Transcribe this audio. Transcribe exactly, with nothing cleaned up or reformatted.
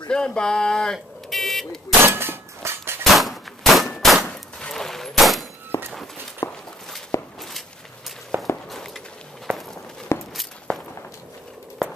Stand by.